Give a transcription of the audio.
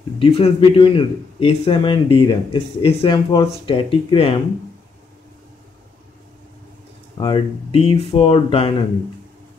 Difference between SRAM and DRAM. SRAM for static RAM R D for dynamic.